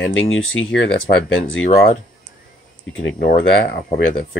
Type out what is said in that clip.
Ending you see here, that's my bent Z-rod. You can ignore that. I'll probably have that fixed.